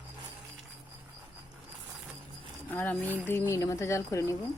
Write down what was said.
আর আমি 2 মিনিটের মতো জাল করে নিব।